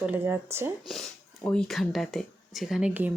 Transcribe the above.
চলে যাচ্ছে ওইখানটাতে যেখানে গেম।